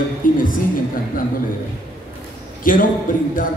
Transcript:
Y me sigue encantando leer. Quiero brindar.